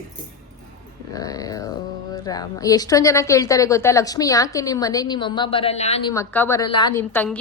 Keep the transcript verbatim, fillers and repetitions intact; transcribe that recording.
ಅಯ್ಯೋ ರಾಮ, ಎಷ್ಟೊಂದ್ ಜನ ಕೇಳ್ತಾರೆ ಗೊತ್ತಾ, ಲಕ್ಷ್ಮಿ ಯಾಕೆ ನಿಮ್ಮ ಮನೆಗೆ ನಿಮ್ಮ ಅಮ್ಮ ಬರಲ್ಲ, ನಿಮ್ಮ ಅಕ್ಕ ಬರಲ್ಲ, ನಿಮ್ಮ ತಂಗಿ.